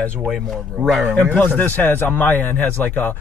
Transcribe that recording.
Has way more room. Right. And plus this has, on my end, has like a